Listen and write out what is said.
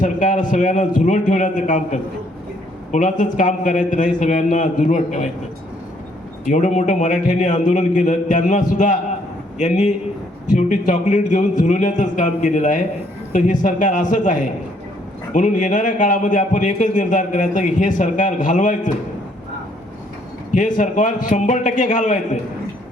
सरकार सगळ्यांना झुलवत ठेवण्याचं काम करते. कोणाचंच काम करायचं नाही, सगळ्यांना झुलवत ठेवायचं. एवढं मोठं मराठ्यांनी आंदोलन केलं, त्यांना सुद्धा यांनी शेवटी चॉकलेट देऊन झुलवण्याचंच काम केलेलं आहे. तर हे सरकार असंच आहे. म्हणून येणाऱ्या काळामध्ये आपण एकच निर्धार करायचा की हे सरकार घालवायचं, हे सरकार 100% घालवायचं.